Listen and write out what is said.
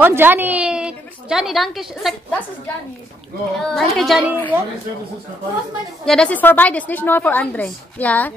Und Johnny! Johnny, danke. Das ist Johnny. Danke, Johnny. Ja, das ist für beides, nicht nur für Andre. Ja.